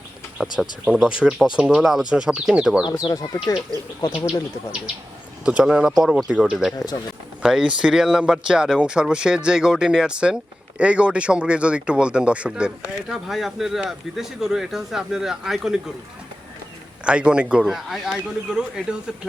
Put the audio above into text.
আচ্ছা আচ্ছা, কোনো দর্শকের পছন্দ হলে আলোচনা সাপেক্ষে নিতে পারবে। আলোচনা সাপেক্ষে কথা বলে নিতে পারবে। তো চলেন আমরা পরবর্তী গরুটি দেখাই। চলেন। ভাই, সিরিয়াল নাম্বার 4 এবং সর্বশেষ যে গরুটি নিয়ে আসছেন, এই গরুটি সম্পর্কে যদি একটু বলতেন দর্শকদের। এটা ভাই আপনার বিদেশি গরু, এটা হচ্ছে আপনার আইকনিক গরু। আইকনিক গরু। আইকনিক গরু, এটা হচ্ছে।